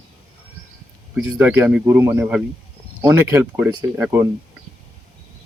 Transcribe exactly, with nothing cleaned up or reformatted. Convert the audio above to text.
পীযূষদাকে আমি গুরু মানে ভাবি, অনেক হেল্প করেছে। এখন।